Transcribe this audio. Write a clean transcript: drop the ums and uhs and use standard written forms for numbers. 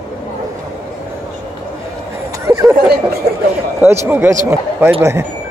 Kaçma kaçma. Bay bay.